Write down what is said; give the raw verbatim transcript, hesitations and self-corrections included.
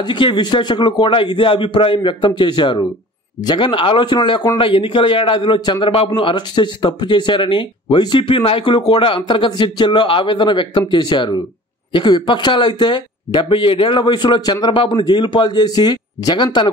రాజకీయ విశ్లేషకులు కూడా ఇదే అభిప్రాయం వ్యక్తం చేశారు. జగన్ ఆలోచన లేకుండా ఎన్నికల ఏడాదిలో చంద్రబాబును అరెస్టు చేసి తప్పు చేశారని వైసీపీ నాయకులు కూడా అంతర్గత చర్చల్లో ఆవేదన వ్యక్తం చేశారు. ఇక విపక్షాలైతే డెబ్బై ఏడేళ్ల వయసులో చంద్రబాబును జైలు పాలు చేసి జగన్ తన